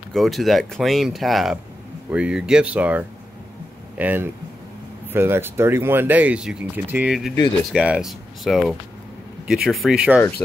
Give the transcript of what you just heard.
Go to that claim tab where your gifts are, and for the next 31 days, you can continue to do this, guys. So get your free shards.